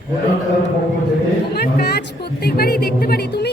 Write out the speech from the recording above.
তোমার কাজ প্রত্যেকবারই দেখতে পারি, তুমি।